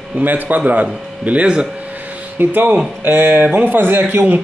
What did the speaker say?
o metro quadrado, beleza? Então, vamos fazer aqui um